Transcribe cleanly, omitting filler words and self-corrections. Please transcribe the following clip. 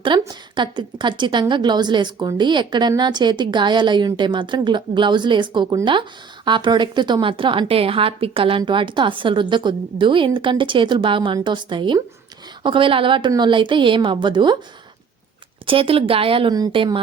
ఖచ్చితంగా గ్లౌజులు వేసుకోండి. ఎక్కడన్నా చేతికి గాయాలు అయి ఉంటే మాత్రం గ్లౌజులు వేసుకోకుండా ఆ ప్రోడక్ట్తో మాత్రం, అంటే హార్పిక్ అలాంటి వాటితో అస్సలు రుద్దకొద్దు. ఎందుకంటే చేతులు బాగా మంట వస్తాయి. ఒకవేళ అలవాటు ఉన్న వాళ్ళు అయితే ఏం అవ్వదు. చేతులకు గాయాలు ఉంటే.